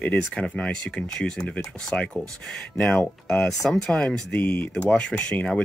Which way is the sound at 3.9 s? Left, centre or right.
Centre.